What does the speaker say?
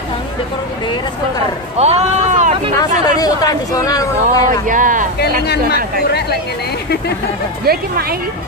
Di rice cooker. Oh, langsung dari tradisional ngono. Oh iya. Kelingan makku rek lek ngene. Ya iki mae.